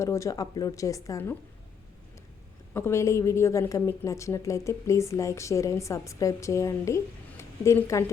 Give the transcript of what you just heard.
రోజు అప్లోడ్ చేస్తాను. ఒకవేళ ఈ వీడియో కనుక మీకు నచ్చినట్లయితే please like, share and subscribe చేయండి. దీనికి.